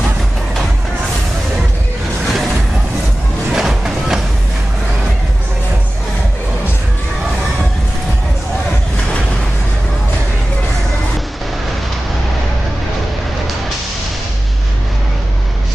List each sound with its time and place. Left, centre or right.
3.5 s music: centre